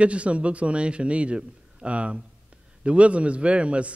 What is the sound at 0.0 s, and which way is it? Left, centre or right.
A man's voice, right.